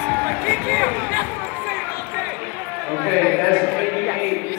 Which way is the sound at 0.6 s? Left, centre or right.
Left.